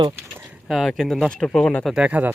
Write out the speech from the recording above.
কিন্তু নষ্ট প্রবণতা দেখা যাচ্ছে।